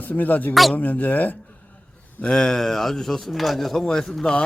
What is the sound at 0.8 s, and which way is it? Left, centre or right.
Speech, left.